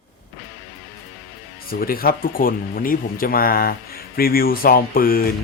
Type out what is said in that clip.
สวัสดีครับทุกคนวันนี้ผมจะมารีวิวซองปืน